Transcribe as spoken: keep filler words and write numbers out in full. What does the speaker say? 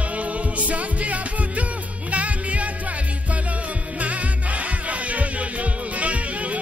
Soki obutu ngami otwa likolo mama.